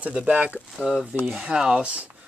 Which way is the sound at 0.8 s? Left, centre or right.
Centre.